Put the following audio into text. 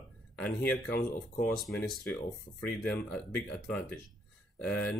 And here comes, of course, Ministry of Freedom, a big advantage.